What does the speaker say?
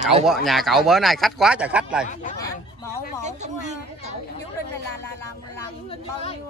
Cậu nhà cậu bữa nay khách quá trời khách rồi. Mộ công viên của cậu Vũ Linh này là làm bao nhiêu?